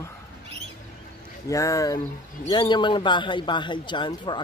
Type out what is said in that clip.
Yan. Yan yung mga bahay-bahay dyan for.